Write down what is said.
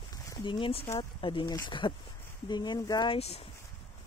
Dingin skat, dingin skat. Dingin guys.